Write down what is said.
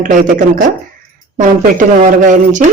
అయితే కనుక మనం పెట్టిన ఊరగాయ నుంచి.